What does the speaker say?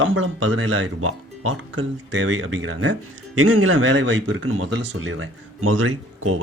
சம்பளம் 17,000 ரூபாய். ஆட்கள் தேவை அப்படிங்கிறாங்க. எங்கெங்கெல்லாம் வேலை வாய்ப்பு இருக்குன்னு முதல்ல சொல்லிடுறேன். மதுரை, கோவை.